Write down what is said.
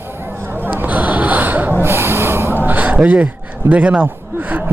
এই যে দেখে নাও।